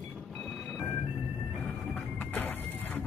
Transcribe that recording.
(no speech)